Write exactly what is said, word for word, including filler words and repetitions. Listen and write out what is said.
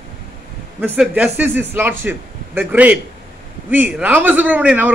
Mister Justice His Lordship the Great V Ramasubramanian.